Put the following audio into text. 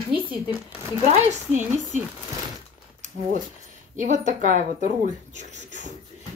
Неси, ты играешь с ней, неси. Вот. И вот такая вот руль.